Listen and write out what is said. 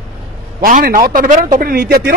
වාහනේ නවත්තන්න බැරි නම් තොපිට නීතියක් තියෙනවා.